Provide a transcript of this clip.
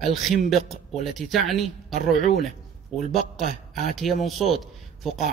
الخنبق والتي تعني الرعونة، والبقة آتية من صوت فقاعة.